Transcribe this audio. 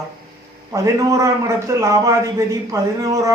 11ஆம் இடத்து லாபாதிபதி 11ஆம்.